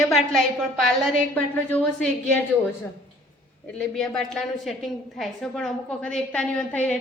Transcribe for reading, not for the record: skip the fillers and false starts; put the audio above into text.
બાટલા એ પણ પાર્લર એક બાટલો જોવો છે, એક ઘેર જોવો છે, એટલે બે બાટલાનું સેટિંગ થાય છે. પણ અમુક વખત એકતાની થઈ.